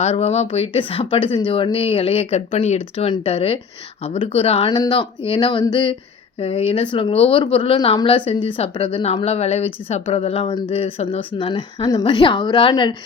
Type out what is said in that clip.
ஆர்வமாக போயிட்டு சாப்பாடு செஞ்ச உடனே இலைய கட் பண்ணி எடுத்துகிட்டு வந்துட்டார். அவருக்கு ஒரு ஆனந்தம். ஏன்னா வந்து என்ன சொல்லுவாங்க, ஒவ்வொரு பொருளும் நாமளாக செஞ்சு சாப்பிட்றது, நாமளாக விளைய வச்சு சாப்பிட்றதெல்லாம் வந்து சந்தோஷம் தானே. அந்த மாதிரி அவராக.